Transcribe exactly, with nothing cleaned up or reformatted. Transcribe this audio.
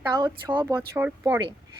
তাও ছ বছর পরে।